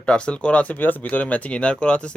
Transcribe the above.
Tassel করা আছে viewers, ভিতরে ম্যাচিং ইনার করা আছে।